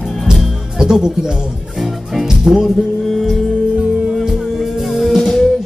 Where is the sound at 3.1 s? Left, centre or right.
Centre.